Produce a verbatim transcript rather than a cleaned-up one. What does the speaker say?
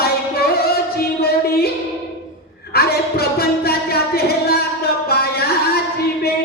बायकोची गोडी, अरे प्रपंचाच्या जेलात पायाची बेडी.